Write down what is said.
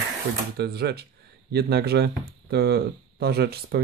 Powiedzieć, że to jest rzecz. Jednakże ta rzecz spełnia.